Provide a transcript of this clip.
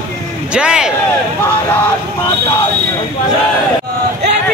जय। भारत माता की जय।